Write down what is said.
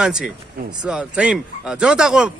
मान्छे चाहिँ जनताको।